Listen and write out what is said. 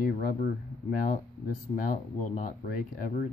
New rubber mount. This mount will not break ever.